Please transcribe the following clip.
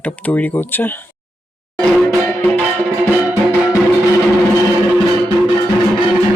তৈরি করছে।